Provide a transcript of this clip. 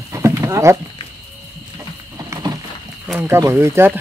Ếch. Con cá bự chết.